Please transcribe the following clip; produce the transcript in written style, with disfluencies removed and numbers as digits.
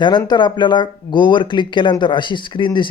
त्यानंतर आपल्याला गोवर क्लिक केल्यानंतर अशी स्क्रीन दिसेल.